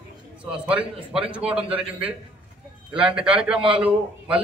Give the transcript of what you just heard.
స్మరించుకోవడం జరిగింది. ఇలాంటి కార్యక్రమాలు మళ్ళీ.